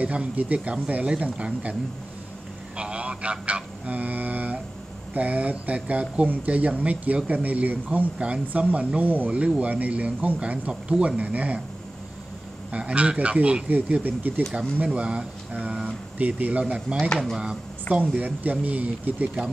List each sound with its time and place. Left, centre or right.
0.0 s speech: right
2.8 s a sound: right
5.1 s speech: right
12.7 s speech: right
14.9 s speech: right
18.1 s speech: right